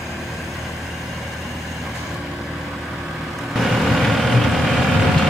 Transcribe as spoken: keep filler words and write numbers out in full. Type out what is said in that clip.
(no speech)